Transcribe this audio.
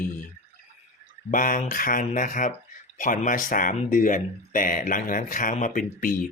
บางคันนะครับ ผ่อนมา 3 เดือน แต่หลังจากนั้นค้างมาเป็นปี